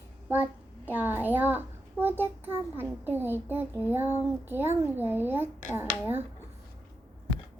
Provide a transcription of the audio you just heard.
멋져요. 후덕한 반쪽에도 주렁주렁 열렸어요.